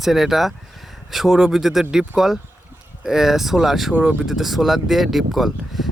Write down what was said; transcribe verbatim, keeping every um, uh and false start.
এটা সৌর বিদ্যুতের deep call, solar, সৌর বিদ্যুতের সোলার দিয়ে ডিপ কল।